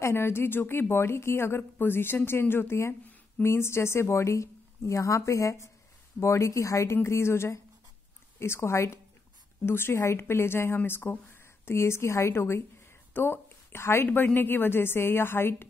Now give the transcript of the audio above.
Energy जो कि body की अगर पोजीशन चेंज होती है, मींस जैसे बॉडी यहाँ पे है, बॉडी की हाइट इंक्रीज हो जाए, इसको हाइट दूसरी हाइट पे ले जाएं हम इसको, तो ये इसकी हाइट हो गई। तो हाइट बढ़ने की वजह से या हाइट